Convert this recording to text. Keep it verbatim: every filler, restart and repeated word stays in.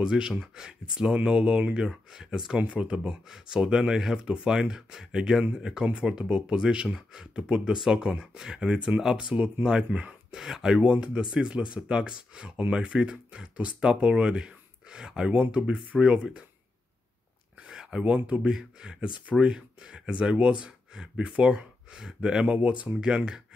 Position, it's no longer as comfortable. So then I have to find again a comfortable position to put the sock on, and it's an absolute nightmare. I want the ceaseless attacks on my feet to stop already. I want to be free of it. I want to be as free as I was before the Emma Watson gang.